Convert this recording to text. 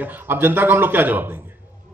अब जनता को हम लोग क्या जवाब देंगे?